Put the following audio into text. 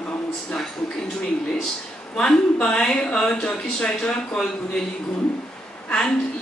Pamuk's Black Book into English. One by a Turkish writer called Güneli Gün and